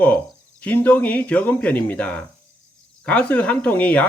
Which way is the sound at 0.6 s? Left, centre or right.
Left.